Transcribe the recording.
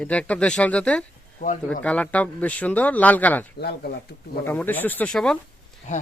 এটা একটা দেশাল জাতের, তবে কালারটা বেশ সুন্দর, লাল কালার। লাল কালার, টুকটুক। মোটামুটি সুস্থ সবল। হ্যাঁ।